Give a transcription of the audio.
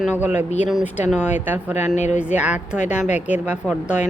নগল বিয়ের অনুষ্ঠান হয়, তারপরে আনের ওই যে আর্ট হয় না ব্যাকের বা ফর্দ হয়।